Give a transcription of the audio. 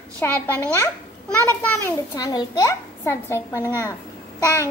Share பண்ணுங்க. மறக்காம இந்த சேனலுக்கு சப்ஸ்கிரைப் பண்ணுங்க. Thanks.